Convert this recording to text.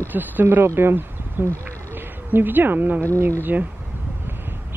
Co z tym robią? Nie widziałam nawet nigdzie.